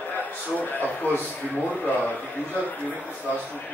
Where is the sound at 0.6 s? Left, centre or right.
Left.